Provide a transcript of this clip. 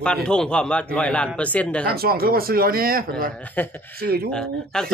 ฟันธงพร้อมว่า 100 ล้านเปอร์เซ็นต์นะครับ ทางช่องคือว่าซื้อเอาแน่ เพิ่นว่า ซื้ออยู่ ทาง